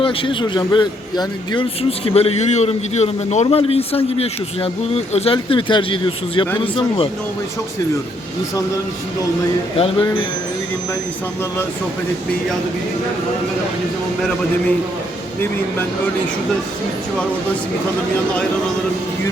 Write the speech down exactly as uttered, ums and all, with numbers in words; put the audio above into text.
Olarak şey soracağım, böyle yani diyorsunuz ki böyle yürüyorum gidiyorum ve normal bir insan gibi yaşıyorsunuz. Yani bunu özellikle mi tercih ediyorsunuz? Yapınızda Ben insan mı var? içinde olmayı çok seviyorum. İnsanların içinde olmayı, Yani böyle bir- e, ne bileyim ben insanlarla sohbet etmeyi ya da birileri bana merhaba dediği zaman merhaba demeyi. Ne bileyim ben örneğin şurada simitçi var, oradan simit alırım, yanına ayran alırım.